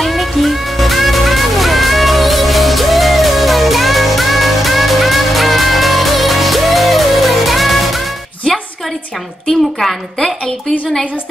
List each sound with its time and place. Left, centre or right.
0.0 s music: centre
8.5 s music: centre
9.5 s a woman's voice: centre